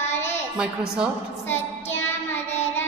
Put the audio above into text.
Microsoft. Satya Nadella.